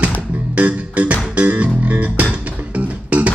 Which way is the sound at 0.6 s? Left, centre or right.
Right.